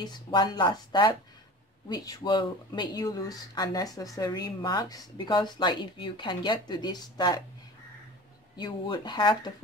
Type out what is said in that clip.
This one last step, which will make you lose unnecessary marks, because like if you can get to this step, you would have the